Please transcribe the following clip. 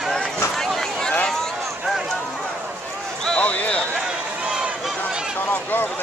Oh, yeah. Caught off guard with